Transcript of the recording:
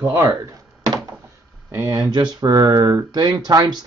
Card. And just for thing,